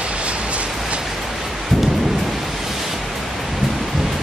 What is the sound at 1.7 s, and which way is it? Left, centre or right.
Thunder, centre.